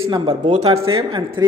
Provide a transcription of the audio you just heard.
Number both are same and 3.